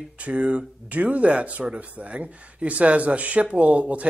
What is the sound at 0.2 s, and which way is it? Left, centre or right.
Speech, right.